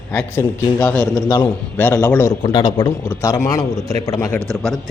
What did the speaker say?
Action கிங்காக இருந்திருந்தாலும் வேறு லெவலில் ஒரு கொண்டாடப்படும் ஒரு தரமான ஒரு திரைப்படமாக எடுத்திருப்பார்.